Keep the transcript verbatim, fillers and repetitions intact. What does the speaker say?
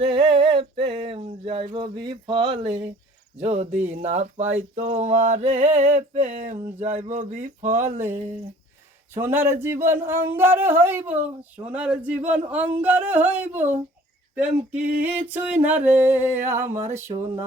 রে প্রেম যাইব বিফলে, যদি না পাই তোমারে প্রেম যাইব বিফলে। সোনার জীবন অঙ্গার হইব, সোনার জীবন অঙ্গার হইব, প্রেম কিছুই না রে আমার সোনা।